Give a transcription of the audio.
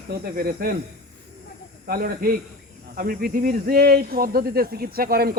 হতে পেরেছেন, তাহলে ওটা ঠিক। আপনি পৃথিবীর যেই পদ্ধতিতে চিকিৎসা করেন।